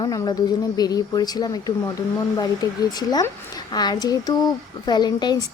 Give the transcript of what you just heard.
আমরা দুজনে বেরিয়ে পড়েছিলাম, একটু মদনমোহন বাড়িতে গিয়েছিলাম। আর যেহেতু ভ্যালেন্টাইন্স